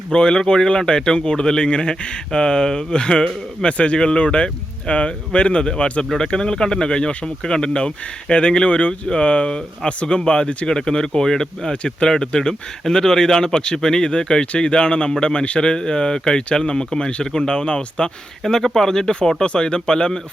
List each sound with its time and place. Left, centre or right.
0.1 s speech: left
18.6 s speech: centre